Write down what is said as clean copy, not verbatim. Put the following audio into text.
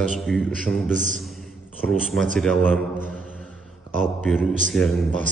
Úy ushın biz qurılıs materialların alıp beriw islerin.